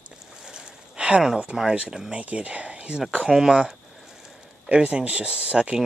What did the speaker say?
I don't know if Mario's gonna make it. He's in a coma. Everything's just sucking.